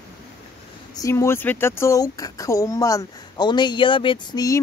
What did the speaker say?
Sie muss wieder zurückkommen. Ohne ihr wird's nie.